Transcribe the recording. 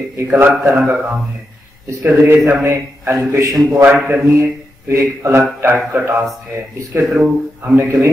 एक अलग तरह का काम है। इसके ज़रिए से हमने एजुकेशन प्रोवाइड करनी है, तो एक अलग टाइप का टास्क है। इसके थ्रू हमने।